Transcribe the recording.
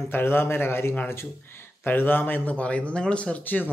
തഴുതാമയുടെ കാര്യം കാണിച്ചു. തഴുതാമ എന്ന് പറയുന്നത് നിങ്ങൾ സെർച്ച് ചെയ്ത്.